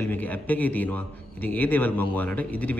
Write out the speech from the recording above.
මේකේ ඇප් එකේ තියෙනවා. ඉතින් ඒ දේවල් මම ඔයාලට ඉදිරි.